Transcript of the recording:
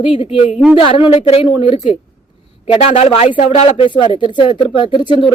இதுக்கு இந்து அறநிலைத்துறைன்னு ஒண்ணு இருக்கு. கேட்டா அந்த ஆள் வாய்ஸ் விடால பேசுவாரு. திருச்செந்தூர்.